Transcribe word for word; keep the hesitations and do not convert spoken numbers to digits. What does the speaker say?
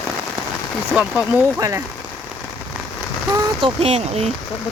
สิสวมคอกหมูค่อยแหละ อ้าตกแห้งเลยตกบ่